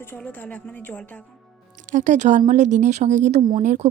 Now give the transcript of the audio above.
তো চলো তাহলে এখন আমি জলটা একটা ঝলমলে দিনের সঙ্গে কিন্তু মনের খুব।